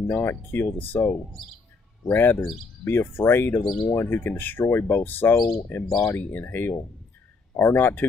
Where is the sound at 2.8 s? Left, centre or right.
Left.